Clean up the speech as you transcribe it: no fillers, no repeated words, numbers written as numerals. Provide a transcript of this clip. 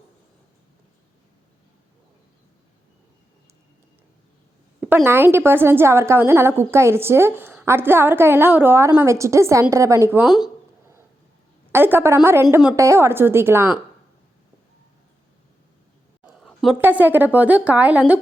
இப்போ 90% அவரைக்காய் வந்து நல்லா குக் ஆயிருச்சு. அடுத்தது அவரைக்காயெல்லாம் ஒரு ஓரமாக வச்சுட்டு சென்டரை பண்ணிக்குவோம். அதுக்கப்புறமா 2 முட்டையை உடச்சி ஊற்றிக்கலாம். முட்டை சேர்க்குற போது காயில் வந்து